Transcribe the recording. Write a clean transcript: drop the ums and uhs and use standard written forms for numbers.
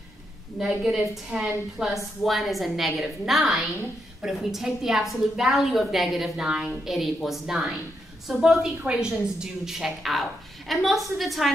Negative 10 plus 1 is a negative 9, but if we take the absolute value of negative 9, it equals 9. So both equations do check out. And most of the time,